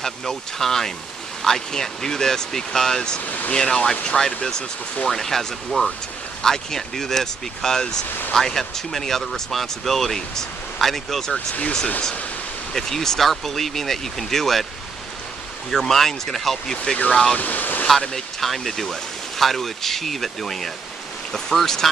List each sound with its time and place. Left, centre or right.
0.0 s speech: centre
3.3 s speech: left
3.5 s speech: centre
11.3 s speech: left
12.7 s speech: centre
15.7 s speech: centre
17.4 s waves: left
17.8 s speech: centre